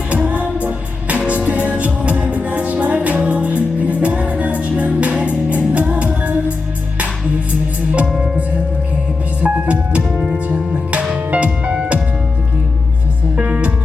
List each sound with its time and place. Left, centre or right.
0.3 s music: right
9.4 s music: right
13.3 s music: right